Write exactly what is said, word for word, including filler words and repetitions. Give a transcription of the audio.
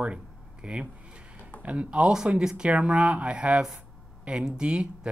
Okay, and also in this camera I have M D, that